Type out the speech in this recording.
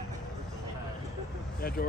Yeah, George.